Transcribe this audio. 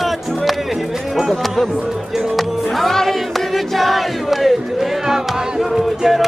Wagashyizemo. Abahinzi b'icyayi we tubera abantu urugero.